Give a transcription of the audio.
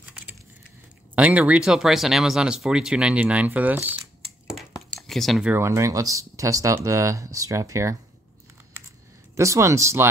I think the retail price on Amazon is $42.99 for this. In case any of you are wondering, let's test out the strap here. This one